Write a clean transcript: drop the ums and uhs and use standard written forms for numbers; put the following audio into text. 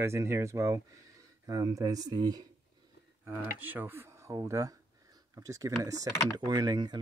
Goes in here as well. There's the shelf holder. I've just given it a second oiling a